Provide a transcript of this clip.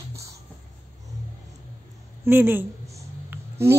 Neném.